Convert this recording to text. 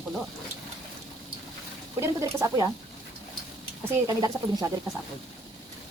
Kulo. Pwede rin ito direkta sa apoy ah. Kasi kami dati sa probinsya, direkta sa apoy.